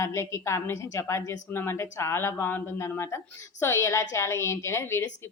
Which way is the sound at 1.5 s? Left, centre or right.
Left.